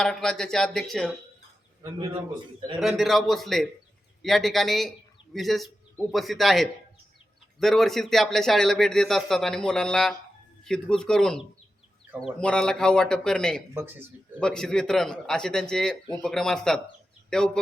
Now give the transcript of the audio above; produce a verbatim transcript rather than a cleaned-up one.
महाराष्ट्र राज्याचे अध्यक्ष रणधीरराव भोसले या ठिकाणी विशेष उपस्थित आहेत. दरवर्षीच ते आपल्या शाळेला भेट देत असतात आणि मुलांना हितगुज करून मुलांना खाऊ वाटप करणे, बक्षीस बक्षीस वितरण असे त्यांचे उपक्रम असतात. त्या उप.